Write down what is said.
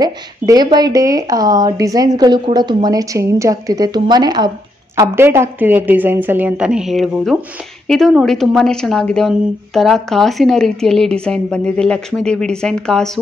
Day by day ಡಿಸೈನ್ಸ್ಗಳು ಕೂಡ ತುಂಬಾ change ಆಗ್ತಿದೆ, ತುಂಬಾ ಅಪ್ಡೇಟ್ ಆಗ್ತಿದೆ ಡಿಸೈನ್ಸಲ್ಲಿ ಅಂತಲೇ ಹೇಳ್ಬೋದು. ಇದು ನೋಡಿ ತುಂಬಾ ಚೆನ್ನಾಗಿದೆ, ಒಂಥರ ಕಾಸಿನ ರೀತಿಯಲ್ಲಿ ಡಿಸೈನ್ ಬಂದಿದೆ, ಲಕ್ಷ್ಮೀದೇವಿ ಡಿಸೈನ್ ಕಾಸು.